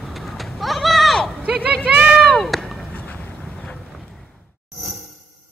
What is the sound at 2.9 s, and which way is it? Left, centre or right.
Boat, left.